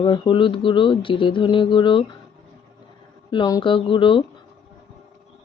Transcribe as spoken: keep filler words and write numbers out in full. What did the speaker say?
আবার হলুদ গুঁড়ো, জিরে ধনে গুঁড়ো, লঙ্কা গুঁড়ো।